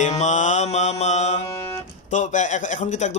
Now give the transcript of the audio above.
মা মা মা। তো এখন কিন্তু একদম।